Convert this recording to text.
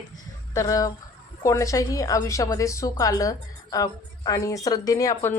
तर कोणाच्याही आयुष्यामध्ये सुख आलं आणि श्रद्धेने आपण.